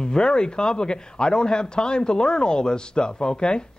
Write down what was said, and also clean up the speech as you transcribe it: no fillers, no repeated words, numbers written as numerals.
Very complicated. I don't have time to learn all this stuff, okay?